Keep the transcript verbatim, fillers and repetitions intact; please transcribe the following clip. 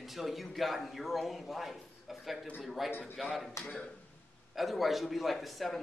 Until you've gotten your own life effectively right with God in prayer. Otherwise, you'll be like the seven.